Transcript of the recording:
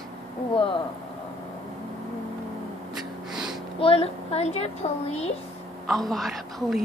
Whoa. 100 police? A lot of police.